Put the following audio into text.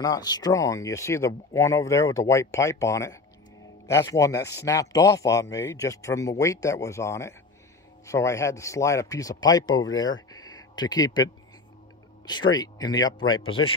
Not strong. You see the one over there with the white pipe on it? That's one that snapped off on me just from the weight that was on it. So I had to slide a piece of pipe over there to keep it straight in the upright position.